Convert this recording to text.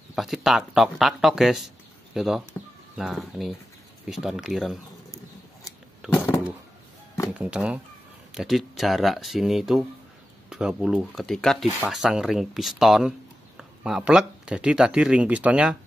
Pasti tak tok tak tok guys, gitu. Nah, ini piston clearance 20. Ini kenceng. Jadi jarak sini itu 20. Ketika dipasang ring piston maplek, jadi tadi ring pistonnya.